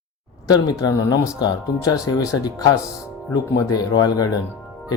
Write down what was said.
तर मित्रांनो, नमस्कार. तुमच्या सेवेसाठी खास लुकमध्ये रॉयल गार्डन.